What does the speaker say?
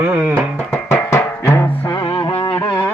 இயேசுவோடு.